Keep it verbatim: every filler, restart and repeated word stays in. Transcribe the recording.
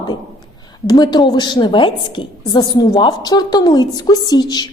Дмитро Вишневецький заснував Чортомлицьку Січ.